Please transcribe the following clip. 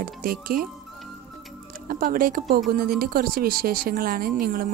അടുത്തേക്ക്. അപ്പോൾ അവിടേക്ക് പോകുന്നതിന്റെ കുറച്ച് വിശേഷങ്ങളാണ് നിങ്ങളുമായി.